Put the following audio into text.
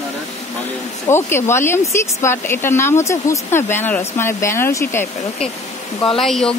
Okay, volume 6, but এটার নাম হচ্ছে হুসনা বেনারস, মানে বেনারসি টাইপের। ওকে, গলায় ইয়োক।